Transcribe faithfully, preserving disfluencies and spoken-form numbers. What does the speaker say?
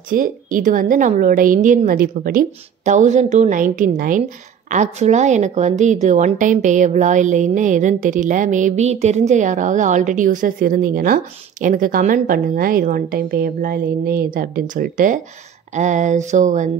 இது வந்து நம்மளோட Indian மதிப்புப்படி thousand two ninety nine. ஆக்சுவலாக எனக்கு வந்து இது ஒன் டைம் பேயபிளா இல்லை என்ன ஏதுன்னு தெரியல. மேபி தெரிஞ்ச யாராவது ஆல்ரெடி யூசர்ஸ் இருந்தீங்கன்னா எனக்கு கமெண்ட் பண்ணுங்கள், இது ஒன் டைம் பேயபிளா இல்லை என்ன ஏது அப்படின்னு சொல்லிட்டு. ஸோ வந்து.